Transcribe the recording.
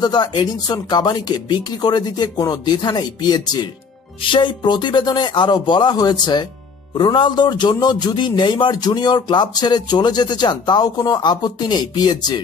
Edinson কাভানিকে বিক্রি করে দিতে কোনো দ্বিধা নেই পিএসজির। সেই প্রতিবেদনে আরো বলা হয়েছে, রোনালদোর জন্য যদি Neymar junior club ছেড়ে চলে যেতে চান তাও কোনো আপত্তি নেই পিএসজির।